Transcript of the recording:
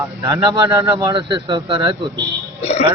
નાનામાં નાના માણસે સહકાર આપ્યો હતો.